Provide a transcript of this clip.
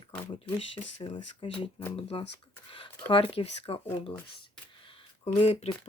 Цікавить вищі сили, скажіть нам, будь ласка, Харківська область. Коли